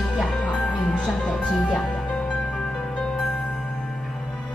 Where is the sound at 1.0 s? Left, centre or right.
Left.